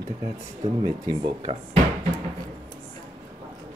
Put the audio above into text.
Quante cazzo te ne metti in bocca?